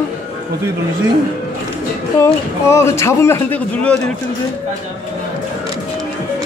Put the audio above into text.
어떻게 누르지? 잡으면 안 되고 눌러야 될 텐데.